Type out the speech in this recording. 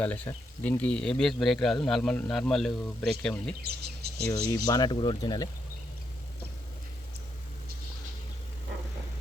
కాలేదు సార్. దీనికి ABS brake రాదు, నార్మల్ బ్రేకే ఉంది. ఈ బానట్ కూడా ఒరిజినలే.